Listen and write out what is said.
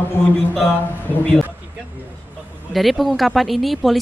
Juta rupiah. Dari pengungkapan ini, polisi